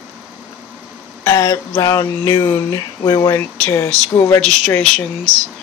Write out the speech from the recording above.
At around noon, we went to school registrations.